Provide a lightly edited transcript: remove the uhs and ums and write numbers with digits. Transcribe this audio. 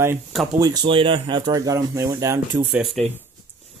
A couple weeks later, after I got them, they went down to $250.